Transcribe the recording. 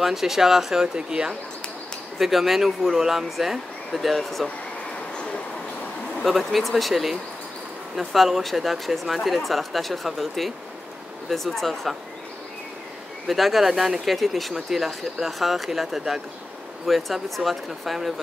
תורן של שאר האחיות הגיע, וגם הן הובאו לעולם זה בדרך זו. בבת מצווה שלי נפל ראש הדג שהזמנתי לצלחתה של חברתי, וזו צרחה. בדג על הדן הכיתי את נשמתי לאחר אכילת הדג, והוא יצא בצורת כנפיים לבנות.